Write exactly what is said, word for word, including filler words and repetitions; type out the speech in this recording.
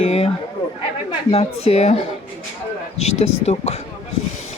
Нація Штестук.